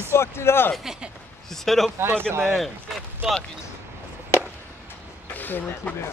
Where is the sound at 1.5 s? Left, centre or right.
Centre.